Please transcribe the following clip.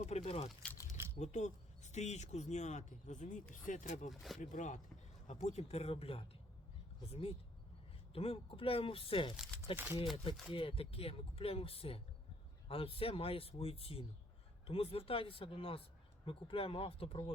Прибирати. Ото стрічку зняти, розумієте, все треба прибрати, а потім переробляти. Розумієте? То ми купляємо все. Таке, таке, таке, ми купляємо все. Але все має свою ціну. Тому звертайтеся до нас, ми купляємо автопровод.